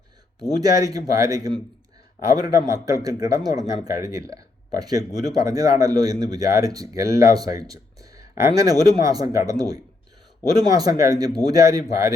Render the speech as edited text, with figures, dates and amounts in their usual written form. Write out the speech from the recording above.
പൂജാരിക്കും ഭാര്യയ്ക്കും അവരുടെ മക്കൾക്കും കിടന്നുറങ്ങാൻ കഴിഞ്ഞില്ല. പക്ഷേ ഗുരു പറഞ്ഞതാണല്ലോ എന്ന് വിചാരിച്ച് എല്ലാം സഹിച്ചു. അങ്ങനെ ഒരു മാസം കടന്നുപോയി. ഒരു മാസം കഴിഞ്ഞ് പൂജാരി ഭാര്യ.